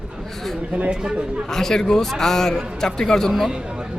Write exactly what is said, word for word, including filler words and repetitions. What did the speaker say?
হাঁসের গোস আর চাপটি খাওয়ার জন্য।